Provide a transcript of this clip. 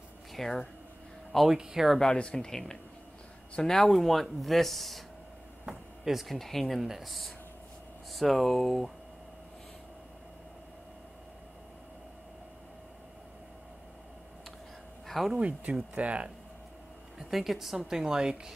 care. All we care about is containment. So now we want this is contained in this. So how do we do that? I think it's something like